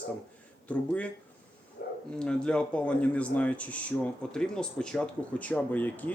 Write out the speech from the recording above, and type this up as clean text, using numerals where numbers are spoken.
там труби для опалення, не знаю чи що. Потрібно спочатку хоча б якісь.